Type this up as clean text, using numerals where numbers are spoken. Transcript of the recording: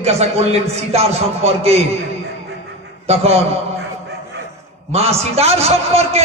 জিজ্ঞাসা করলেন সীতার সম্পর্কে। তখন মা সীতার সম্পর্কে।